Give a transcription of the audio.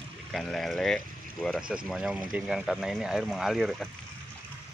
Ikan lele, gua rasa semuanya memungkinkan karena ini air mengalir ya.